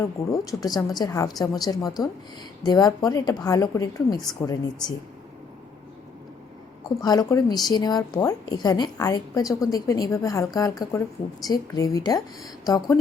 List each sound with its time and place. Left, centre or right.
0.0 s a woman's voice: centre
7.0 s a woman's voice: centre